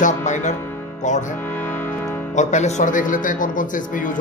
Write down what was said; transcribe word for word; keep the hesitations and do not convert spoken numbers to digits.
Sharp minor chord है। और पहले स्वर देख लेते हैं कौन कौन से इसमें यूज।